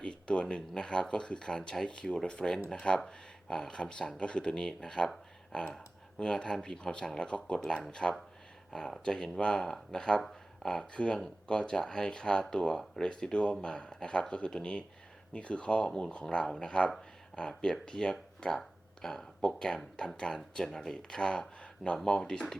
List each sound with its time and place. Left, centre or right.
0.0 s a sound: centre
0.7 s speech: centre
10.9 s speech: centre